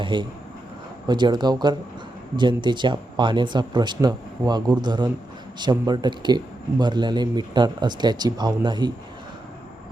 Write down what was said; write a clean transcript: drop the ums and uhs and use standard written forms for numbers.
आहे व जळगावकर जनतेच्या पाण्याचा प्रश्न वाघूर धरण 100% भरल्याने मिटणार असल्याची भावनाही.